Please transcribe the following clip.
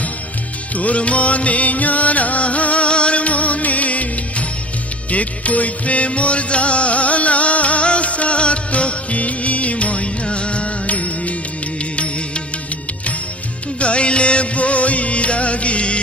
তোর মনে আর মনে একই প্রেমর জ্বালা সাত কি ময়না রে, গাইলে বৈরাগী।